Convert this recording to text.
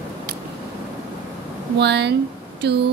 1 2.